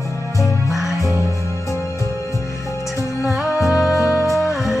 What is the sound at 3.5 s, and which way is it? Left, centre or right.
Music, left.